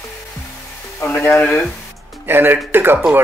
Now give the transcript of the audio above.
അതുകൊണ്ട് ഞാൻ 8 കപ്പ്.